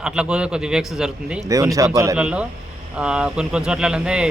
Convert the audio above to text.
అట్లా కూడా కొద్ది వివక్ష జరుగుతుంది. కొన్ని కొన్ని దేవుని శాపాలు అవి. చోట్లలో, కొన్ని కొన్ని చోట్ల.